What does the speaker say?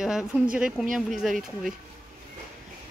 Vous me direz combien vous les avez trouvés.